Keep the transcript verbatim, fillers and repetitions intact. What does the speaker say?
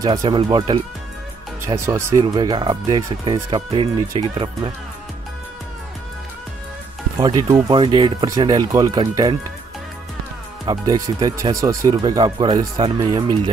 पचास M L bottle छः सौ अस्सी रुपये का। आप देख सकते हैं इसका प्रिंट नीचे की तरफ में, forty two point eight percent alcohol content. आप देख सकते हैं छः सौ अस्सी रुपये का आपको राजस्थान में यह मिल जाए।